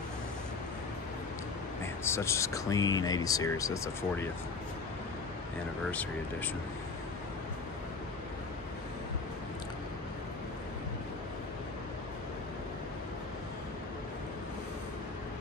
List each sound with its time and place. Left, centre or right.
2.0 s speech: centre
5.9 s speech: centre